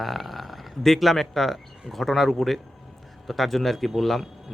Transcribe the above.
দেখলাম একটা ঘটনার উপরে, তো তার জন্য আর কি বললাম।